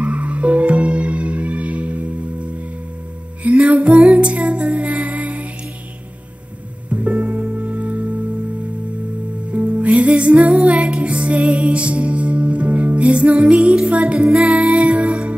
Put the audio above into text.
And I won't tell the lie. Where there's no accusation, there's no need for denial.